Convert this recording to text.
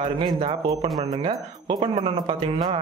பாருங்கள், இந்த app open பண்ணுங்கள். ஓப்பன் பண்ணோன்னு பார்த்தீங்கன்னா